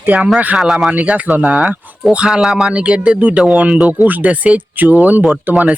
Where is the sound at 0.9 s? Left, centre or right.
Right.